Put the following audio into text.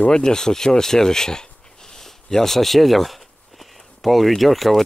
Сегодня случилось следующее. Я соседям пол ведерка вот.